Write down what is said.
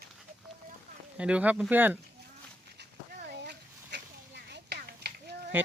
ให้ดูครับเพื่อนๆ